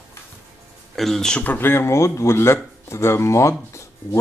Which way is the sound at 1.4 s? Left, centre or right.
Left.